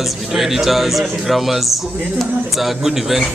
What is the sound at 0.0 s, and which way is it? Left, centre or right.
Speech, centre.